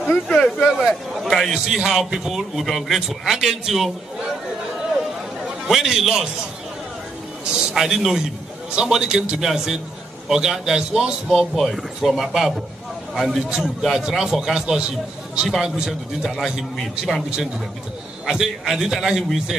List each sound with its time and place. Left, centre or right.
0.1 s speech: centre
0.8 s a man's voice: centre
5.4 s a man's voice: centre
7.4 s a man's voice: centre
18.2 s a man's voice: centre